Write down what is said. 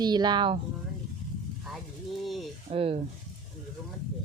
ลาว มันขายดี เออ อันนี้ก็มันแจ